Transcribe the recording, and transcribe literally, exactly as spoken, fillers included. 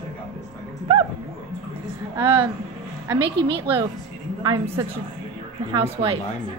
Um, I'm making meatloaf. I'm such a housewife.